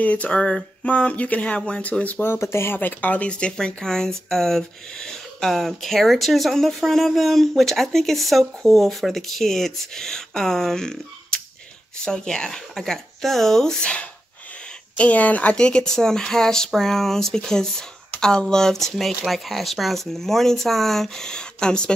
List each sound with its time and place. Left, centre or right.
0.0 s speech: left
2.2 s speech: left; by 21.9 s centre